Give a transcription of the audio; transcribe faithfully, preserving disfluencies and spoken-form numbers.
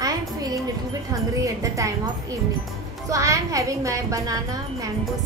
I am feeling little bit hungry at the time of evening. So I am having my banana mango.